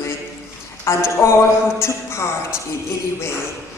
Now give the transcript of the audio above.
And all who took part in any way.